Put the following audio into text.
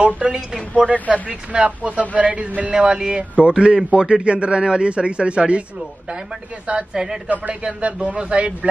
Totally imported fabrics में आपको सब वैरायटीज मिलने वाली है। टोटली इंपोर्टेड के अंदर रहने वाली है सारी की सारी साड़ीज। देख लो, डायमंड के साथ शेडेड कपड़े के अंदर दोनों साइड।